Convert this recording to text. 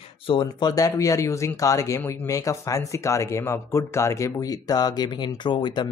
So for that we are using car game. We make a fancy car game, a good car game with a gaming intro, with a